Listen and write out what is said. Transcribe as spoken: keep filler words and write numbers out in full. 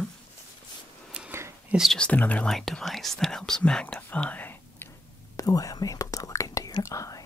It's just another light device that helps magnify the way I'm able to look into your eye.